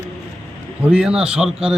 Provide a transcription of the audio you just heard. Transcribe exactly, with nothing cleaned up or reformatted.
হরিয়ানা সরকারের।